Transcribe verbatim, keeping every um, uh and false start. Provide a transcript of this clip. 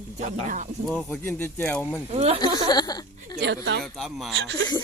แจ่วตับ บ่ขอยกินแต่แจ่วมัน แจ่วตับ แจ่วตับหมา